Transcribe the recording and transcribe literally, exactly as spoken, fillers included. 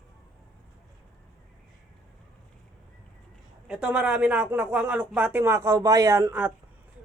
Ito, marami na akong nakuha ang alukbati mga kaubayan at